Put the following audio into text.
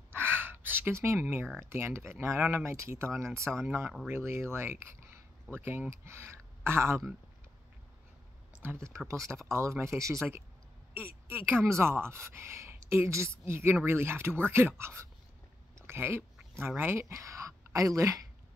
She gives me a mirror at the end of it. Now, I don't have my teeth on, and so I'm not really, like, looking. I have this purple stuff all over my face. She's like, it comes off. It just, you're going to really have to work it off. Okay. All right. I literally...